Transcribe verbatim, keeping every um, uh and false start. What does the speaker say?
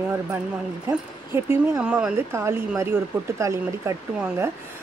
ஒரு பன் வாங்கியிருக்கேன். எப்பயுமே அம்மா வந்து தாலி மாதிரி ஒரு பொட்டு தாலி மாதிரி கட்டுவாங்க.